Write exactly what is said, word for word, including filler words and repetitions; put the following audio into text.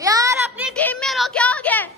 यार अपनी टीम में रहो, क्या हो गया?